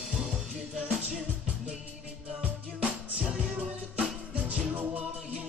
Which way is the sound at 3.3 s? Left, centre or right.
Right.